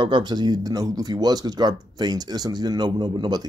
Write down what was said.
Garp says he didn't know who Luffy was because Garp feigns innocence. He didn't know about the